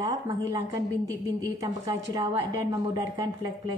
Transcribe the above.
Menghilangkan bintik-bintik hitam bekas jerawat dan memudarkan flek-flek.